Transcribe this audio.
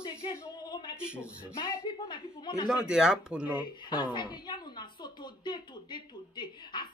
Again, oh, my people, Jesus. My people, my people. A lot dey happen, no. As I dey yarn una so today, today, today. As